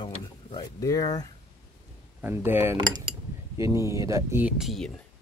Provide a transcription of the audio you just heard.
Right there, and then you need a 18.